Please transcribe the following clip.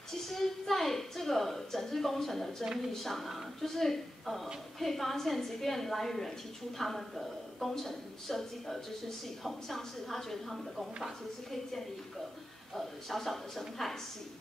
其实，在这个整治工程的争议上啊，就是可以发现，即便兰屿人提出他们的工程设计的知识系统，像是他觉得他们的工法其实是可以建立一个小小的生态系。